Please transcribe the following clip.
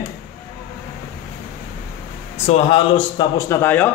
So halos tapos na tayo.